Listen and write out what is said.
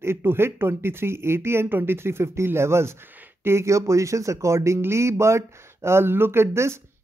it to hit 2380 and 2350 levels. Take your positions accordingly, but look at this.